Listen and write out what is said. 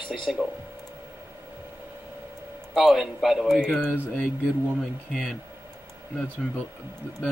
Single. Oh, and by the way, Because a good woman can't. That's been.